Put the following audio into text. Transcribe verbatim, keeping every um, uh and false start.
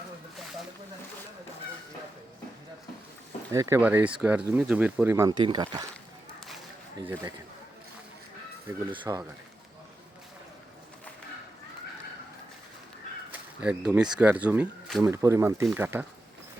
একেবারে স্কোয়ার জমি, জমির পরিমাণ তিন কাঠা। এই যে দেখেন এগুলো সহকারে একদম স্কোয়ার জমি, জমির পরিমাণ তিন কাঠা।